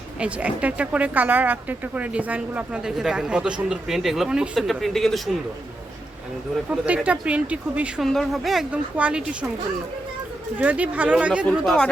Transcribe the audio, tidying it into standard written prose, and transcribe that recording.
এই যে একটা একটা করে কালার, একটা একটা করে ডিজাইনগুলো আপনাদেরকে দেখাই। দেখেন কত সুন্দর প্রিন্ট এগুলো, প্রত্যেকটা প্রিন্টই কিন্তু সুন্দর। আমি ধরে খুলে প্রত্যেকটা প্রিন্টই খুবই সুন্দর হবে, একদম কোয়ালিটি সম্পূর্ণ। যদি ভালো লাগে দ্রুত।